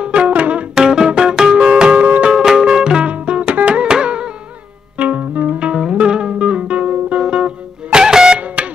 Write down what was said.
(no speech)